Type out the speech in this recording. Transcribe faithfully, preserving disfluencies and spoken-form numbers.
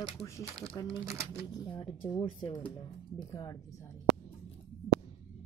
कोशिश तो करनी ही पड़ेगी। यार जोर से बोलो, बिगाड़ दी सारी।